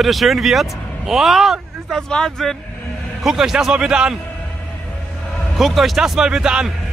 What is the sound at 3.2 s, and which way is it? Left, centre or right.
Speech, centre.